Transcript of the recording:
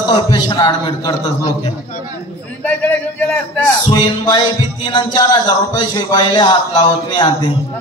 Patient admit करतस लोक. सुईनबाईकडे घेऊन गेला असता. सुईनबाई बी 3 आणि 4 हजार रुपये शिवाय बाईले हात लावत नाही आते.